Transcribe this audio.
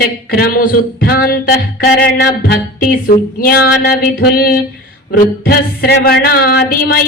చక్రము శుద్ధాంతఃకరణ భక్తి సుజ్ఞాన విధుల్ వృద్ధశ్రవణాదిమయ.